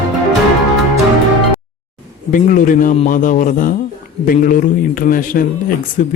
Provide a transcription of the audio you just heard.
ಬೆಂಗಳೂರಿನ ಮಾದಾವರದ ಬೆಂಗಳೂರು ಇಂಟರ್ನ್ಯಾಷನಲ್.